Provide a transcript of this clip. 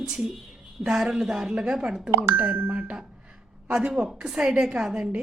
దారులు దారులుగా పడుతూ ఉంటాయన్నమాట. అది ఒక్క సైడే కాదండి.